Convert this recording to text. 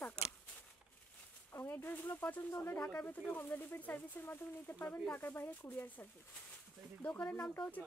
টাকা। এবং এই ড্রেসগুলো পছন্দ হলে ঢাকার ভেতরে হোম ডেলিভারি সার্ভিসের মাধ্যমে নিতে পারবেন, ঢাকার বাইরে কুরিয়ার সার্ভিস। দোকানের নামটা হচ্ছে।